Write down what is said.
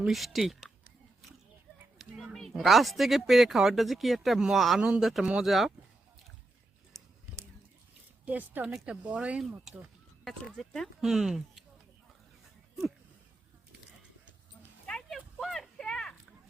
মিষ্টি গাছ থেকে পেরে খাওয়াটা যে কি একটা আনন্দ, একটা মজা। টেস্টটা অনেকটা বড়ের মতো আছে যেটা। হুম।